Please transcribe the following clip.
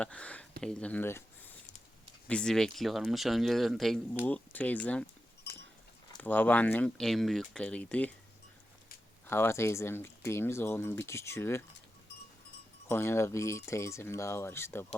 Teyzem de bizi bekliyormuş. Önceden bu teyzem babaannem en büyükleriydi. Hava teyzem gittiğimiz onun bir küçüğü. Konya'da bir teyzem daha var işte.